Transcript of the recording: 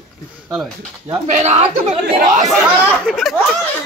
Dale, ve. ¿Ya? Espérate, me